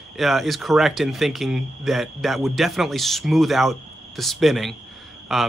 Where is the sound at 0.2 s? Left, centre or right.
Centre.